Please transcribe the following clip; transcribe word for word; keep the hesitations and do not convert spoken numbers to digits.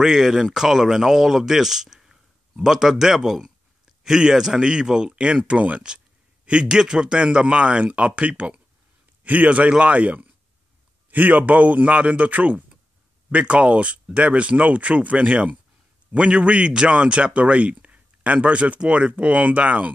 Red in color and all of this. But the devil, he has an evil influence. He gets within the mind of people. He is a liar. He abode not in the truth, because there is no truth in him. When you read John chapter eight and verses forty-four on down,